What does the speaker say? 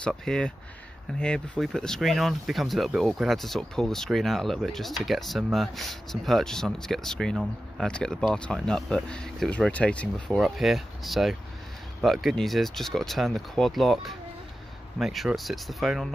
Up here and here before you put the screen on. It becomes a little bit awkward. I had to sort of pull the screen out a little bit just to get some purchase on it to get the screen on, to get the bar tightened up, but because it was rotating before up here. So, but good news is just got to turn the QuadLock, make sure it sits the phone on.